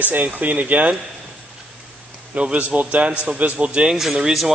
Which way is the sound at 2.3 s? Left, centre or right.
Right.